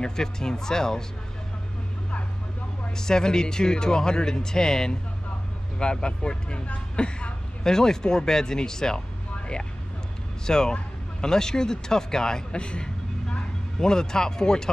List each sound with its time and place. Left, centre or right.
0.0 s speech: centre
3.0 s speech: centre
10.4 s speech: centre